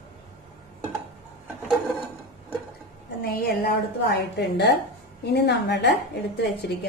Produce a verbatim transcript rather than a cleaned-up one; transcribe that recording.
നെയ്യ് എല്ലായിടത്തും ആയിട്ടുണ്ട്. ഇനി നമ്മൾ എടുത്തു വെച്ചിരിക്കുന്ന